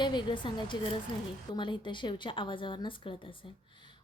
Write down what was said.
वेगळं सांगायची गरज नाही, तुम्हाला इथं शेवच्या आवाजावरूनच कळत असेल.